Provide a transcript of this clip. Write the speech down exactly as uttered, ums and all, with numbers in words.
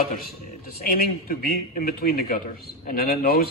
Gutters. It is aiming to be in between the gutters, and then it knows.